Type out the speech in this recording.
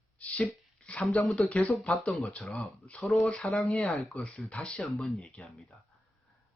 13장부터 계속 봤던 것처럼 서로 사랑해야 할 것을 다시 한번 얘기합니다.